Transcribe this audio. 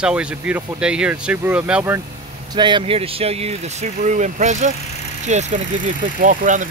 It's always a beautiful day here at Subaru of Melbourne. Today I'm here to show you the Subaru Impreza. Just going to give you a quick walk around the